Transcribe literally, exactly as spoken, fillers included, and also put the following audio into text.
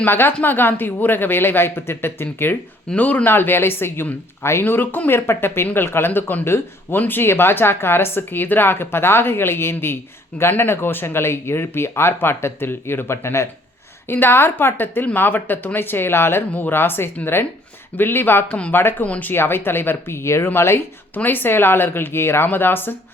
மகாத்மா காந்தி ஊரக வேலைவாய்ப்பு திட்டத்தின் கீழ் நூறு நாள் வேலை செய்யும் ஐநூறுக்கும் மேற்பட்ட பெண்கள் கலந்து கொண்டு ஒன்றிய பாஜக அரசுக்கு எதிராக பதாகைகளை ஏந்தி கண்டன கோஷங்களை எழுப்பி ஆர்ப்பாட்டத்தில் ஈடுபட்டனர். இந்த ஆர்ப்பாட்டத்தில் மாவட்ட துணைச் செயலாளர் மு. ராசேந்திரன், வில்லிவாக்கம் வடக்கு ஒன்றிய அவைத்தலைவர் பி. ஏழுமலை, துணை செயலாளர்கள் ஏ. ராமதாசன்.